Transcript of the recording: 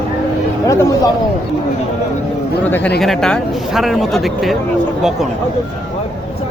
বন্ধুরা দেখেন, এখানে একটা ষাঁড়ের মতো দেখতে বকন।